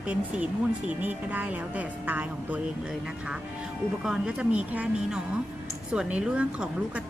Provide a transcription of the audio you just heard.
เป็นสีนู่นสีนี่ก็ได้แล้วแต่สไตล์ของตัวเองเลยนะคะ อุปกรณ์ก็จะมีแค่นี้เนาะส่วนในเรื่องของลูก